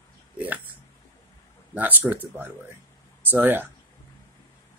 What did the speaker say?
Yeah. Not scripted, by the way. So, yeah.